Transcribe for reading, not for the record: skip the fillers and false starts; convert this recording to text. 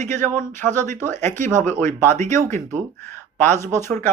যেমন সাজা দিত, একইভাবে ওই বাদীকেও কিন্তু 5 বছর।